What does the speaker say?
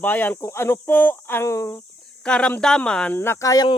Bayan, kung ano po ang karamdaman na kayang